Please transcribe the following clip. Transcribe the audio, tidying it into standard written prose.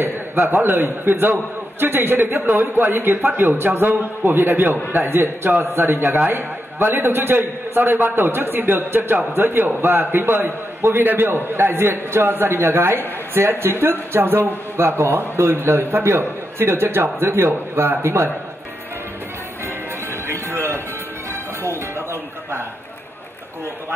Và có lời khuyên dâu. Chương trình sẽ được tiếp nối qua ý kiến phát biểu chào dâu của vị đại biểu đại diện cho gia đình nhà gái. Và liên tục chương trình, sau đây ban tổ chức xin được trân trọng giới thiệu và kính mời một vị đại biểu đại diện cho gia đình nhà gái sẽ chính thức chào dâu và có đôi lời phát biểu. Xin được trân trọng giới thiệu và kính mời. Kính thưa các cụ, các ông, các bà, các cô, các bác.